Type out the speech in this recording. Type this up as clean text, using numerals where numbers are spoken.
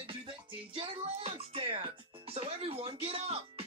Do the DJ Lance dance. So everyone get up.